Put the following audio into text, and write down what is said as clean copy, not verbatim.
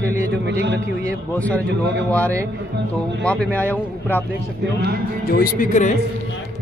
के लिए जो मीटिंग रखी हुई है, बहुत सारे जो लोग हैं वो आ रहे हैं, तो वहाँ पे मैं आया हूँ। ऊपर आप देख सकते हो जो स्पीकर है।